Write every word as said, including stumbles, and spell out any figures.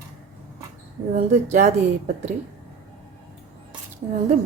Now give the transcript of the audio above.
இது வந்து ஜாதி பத்திரி, இது வந்து.